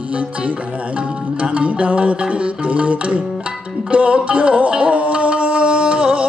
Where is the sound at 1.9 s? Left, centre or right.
Right.